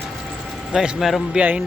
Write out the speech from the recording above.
Guys, meron biyahe.